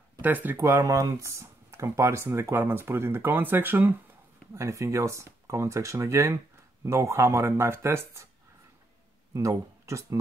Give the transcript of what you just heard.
Test requirements, comparison requirements, put it in the comment section. Anything else, comment section again. No hammer and knife tests. No, just no.